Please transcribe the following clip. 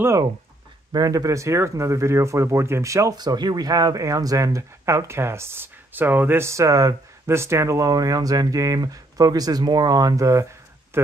Hello, Varendipitous here with another video for the Board Game Shelf. So here we have Aeon's End Outcasts. So this standalone Aeon's End game focuses more on the